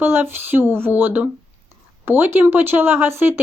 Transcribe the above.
Всю воду. Потім почала гасити.